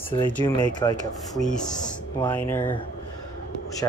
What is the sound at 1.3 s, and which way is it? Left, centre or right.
Speech, centre.